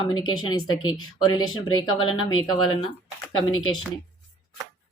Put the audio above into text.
Communication is the key. Oh relation break అవ్వాలన్నా, make అవ్వాలన్నా కమ్యూనికేషనే.